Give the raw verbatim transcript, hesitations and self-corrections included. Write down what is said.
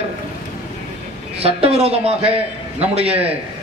சட்டவிரோதமாக நம்முடைய.